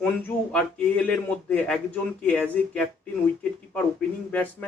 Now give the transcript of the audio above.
Sanju আর KL এর মধ্যে একজনকে as a captain, wicket keeper, opening batsman.